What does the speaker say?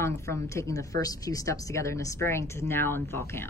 From taking the first few steps together in the spring to now in fall camp?